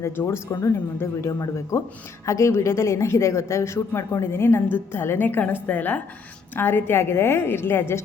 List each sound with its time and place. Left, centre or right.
0.0 s speech: left
1.3 s speech: left
2.2 s a woman's voice: left